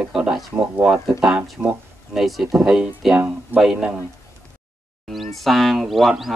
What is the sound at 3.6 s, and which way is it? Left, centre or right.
Speech, centre.